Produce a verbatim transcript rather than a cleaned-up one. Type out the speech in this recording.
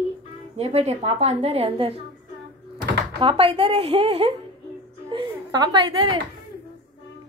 ये बेटे पापा अंदर है, अंदर पापा इधर है, पापा इधर है।